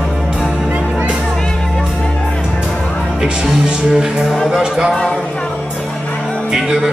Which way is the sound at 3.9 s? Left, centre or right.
Centre.